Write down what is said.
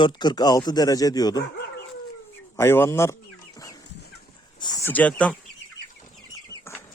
46 derece diyordu. Hayvanlar sıcaktan.